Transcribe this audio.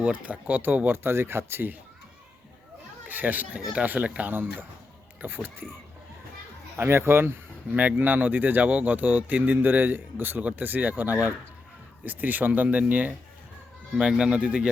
ভর্তা, কত ভর্তা যে খাচ্ছি শেষ নেই। এটা আসলে একটা আনন্দ, একটা ফুর্তি। আমি এখন মেঘনা নদীতে যাব। গত 3 দিন ধরে গোসল করতেছি, এখন আবার স্ত্রী সন্তানদের নিয়ে মেঘনা নদীতে গিয়ে।